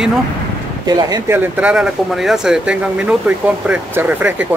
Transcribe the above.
Que la gente al entrar a la comunidad se detenga un minuto y compre, se refresque con